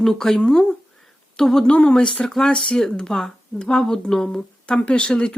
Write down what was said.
Кайму, то в одному майстер-класі два в одному. Там пише.